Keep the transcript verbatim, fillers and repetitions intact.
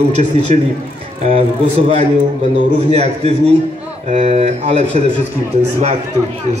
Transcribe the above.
Uczestniczyli w głosowaniu, będą równie aktywni, ale przede wszystkim ten smak tych